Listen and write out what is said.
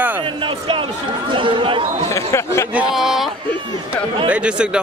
They just took the